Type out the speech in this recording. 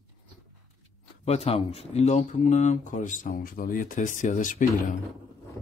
و تموم شد. این لامپمون هم کارش تموم شد. حالا یه تستی ازش بگیرم.